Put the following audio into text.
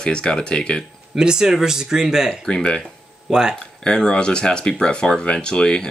Philadelphia's got to take it. Minnesota versus Green Bay. Green Bay. Why? Aaron Rodgers has to beat Brett Favre eventually.